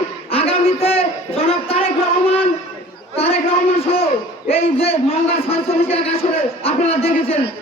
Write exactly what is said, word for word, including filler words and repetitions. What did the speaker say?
আগামীতে জনাব তারেক রহমান তারেক রহমান সহ এই যে নওগাঁ ছয়চল্লিশ এক আসনে আপনারা দেখেছেন।